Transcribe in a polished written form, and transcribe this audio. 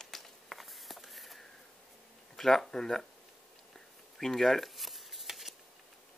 Donc là, on a Wingull.